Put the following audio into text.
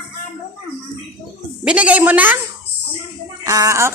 Binigay mo na? Ah, okay.